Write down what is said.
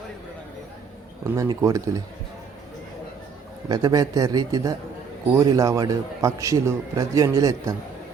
ಉಂದೊಂಜಿ ಕೋರಿ ತೂಲೆ, ಬೇತೆ ಬೇತೆ ರೀತಿದ ಕೋರಿಲಾವಡ್ ಪಕ್ಷಿಲು ಪ್ರತಿಯೊಂಜಿಲ ಇತ್ತುಂಡು.